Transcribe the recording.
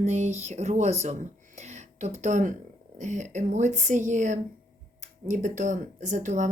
Розум. Тобто емоції нібито.